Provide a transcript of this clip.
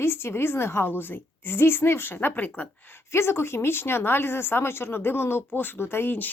Різних галузей, здійснивши, наприклад, фізико-хімічні аналізи саме чорнодимленого посуду та інші.